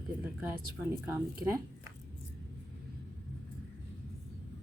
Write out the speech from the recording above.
இதில் கேட்ச் பண்ணி காமிக்கிறேன்.